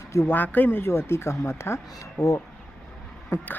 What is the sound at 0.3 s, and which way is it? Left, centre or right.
Speech, left.